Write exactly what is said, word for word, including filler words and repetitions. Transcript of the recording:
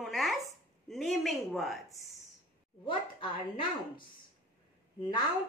Known as naming words. What are nouns? Noun.